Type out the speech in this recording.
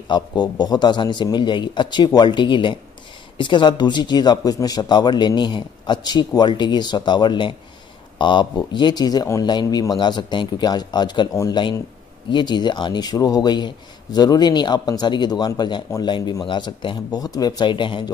आपको बहुत आसानी से मिल जाएगी। अच्छी क्वालिटी की लें। इसके साथ दूसरी चीज़ आपको इसमें शतावर लेनी है, अच्छी क्वालिटी की शतावर लें। आप ये चीज़ें ऑनलाइन भी मंगा सकते हैं, क्योंकि आजकल ऑनलाइन ये चीज़ें आनी शुरू हो गई है। ज़रूरी नहीं आप पंसारी की दुकान पर जाएं, ऑनलाइन भी मंगा सकते हैं। बहुत वेबसाइटें हैं जो।